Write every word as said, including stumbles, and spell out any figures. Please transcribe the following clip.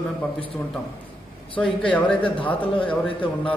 మేము పంపిస్తూ ఉంటాం. సో ఇంకా ఎవరైతే దాతలు ఎవరైతే ఉన్నారో.